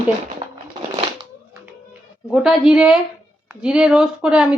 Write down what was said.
গোটা জিরে, জিরে রোস্ট করে আমি।